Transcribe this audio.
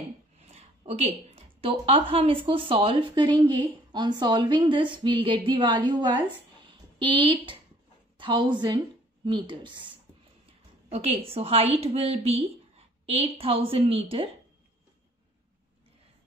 Okay, तो अब हम इसको solve करेंगे। On solving this we'll get the value as 8000 meters. Okay, so height will be 8000 meter.